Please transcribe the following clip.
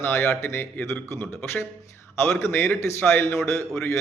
നായാട്ടിനെ എതിർക്കുന്നുണ്ട്. പക്ഷേ അവർക്ക് നേരിട്ട് ഇസ്രായേലിനോട് ഒരു